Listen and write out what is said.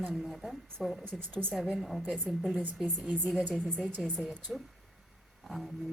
అనమాట. So 6 to 7 okay, simple recipes ఈజీగా చేసేయచ్చు.